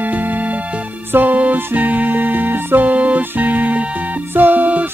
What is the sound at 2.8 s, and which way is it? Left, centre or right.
Music, right.